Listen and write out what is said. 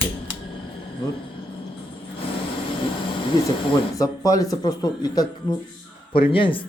Ну, дивіться, вогонь запалюється просто і так, ну, порівняння з